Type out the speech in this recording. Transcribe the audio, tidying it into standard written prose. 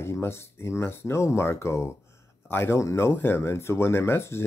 He must know Marco. I don't know him. And so when they messaged